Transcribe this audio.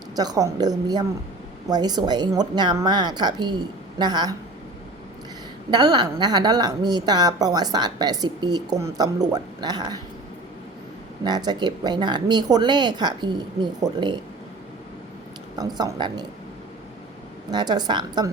เจ้าของเดิมเยี่ยมไว้สวยงดงามมากค่ะพี่นะคะ ด้านหลังนะคะ ด้านหลังมีตราประวัติศาสตร์ 80 ปีกรมตำรวจนะคะ น่าจะเก็บไว้นาน มีโค้ดเลขค่ะพี่ มีโค้ดเลข ต้องส่องด้านนี้ น่าจะ3ตำ